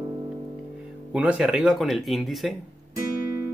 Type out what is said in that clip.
Uno hacia arriba con el índice.